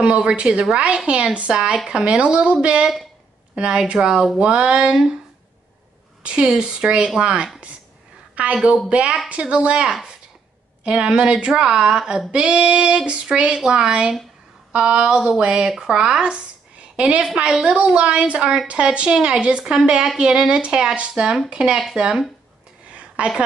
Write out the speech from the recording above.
Come over to the right hand side, come in a little bit, and I draw 1, 2 straight lines. I go back to the left, and I'm going to draw a big straight line all the way across. And if my little lines aren't touching, I just come back in and attach them, connect them. I come